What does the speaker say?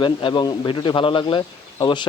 এবং ভিডিওটি ভালো লাগলে অবশ্যই।